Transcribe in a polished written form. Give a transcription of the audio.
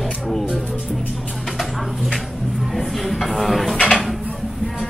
Ooh.